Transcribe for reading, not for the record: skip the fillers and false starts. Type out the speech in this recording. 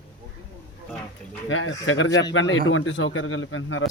Figure చెప్పండి, ఎటువంటి సౌకర్యాలు కల్పిస్తున్నారు?